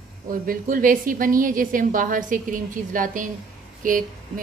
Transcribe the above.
और बिल्कुल वैसी बनी है जैसे हम बाहर से क्रीम चीज़ लाते हैं केक में।